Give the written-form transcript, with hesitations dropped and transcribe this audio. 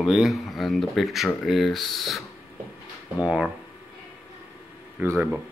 And the picture is more usable.